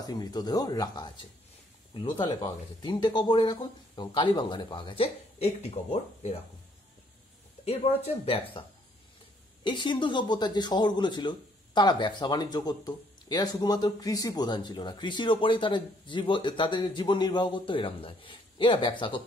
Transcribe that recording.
মৃতদেহ রাখা আছে। লোথালে পাওয়া গেছে 3টে কবর এরকম, এবং কালীবাঙ্গানে পাওয়া গেছে একটি কবর এরকম। এরপর হচ্ছে ব্যবসা। এই সিন্ধু সভ্যতার যে শহরগুলো ছিল তারা ব্যবসা বাণিজ্য করত। এরা শুধুমাত্র কৃষি প্রধান ছিল না, কৃষির ওপরেই তারা তাদের জীবন নির্বাহ করতো এরম নয়, এরা ব্যবসা করতো।